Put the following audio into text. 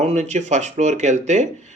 నుంచి ఫస్ట్ ఫ్లోర్కి వెళ్తే.